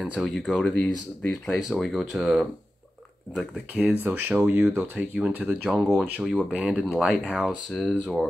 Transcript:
And so you go to these places, or you go to the kids, they'll show you, they'll take you into the jungle and show you abandoned lighthouses, or